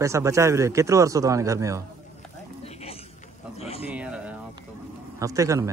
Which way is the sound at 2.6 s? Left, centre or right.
Centre.